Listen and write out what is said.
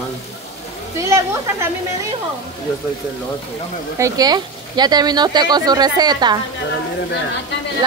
Sí le gusta, si a mí me dijo. Yo soy celoso. ¿El qué? ¿Ya terminó usted con su receta? Pero miren, vean.